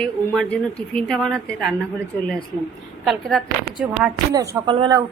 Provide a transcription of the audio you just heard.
উমার জন্য টিফিনটা বানাতে রান্নাঘরে চলে আসলাম। কালকে রাত্রে কিছু ভাত ছিল, সকালবেলা।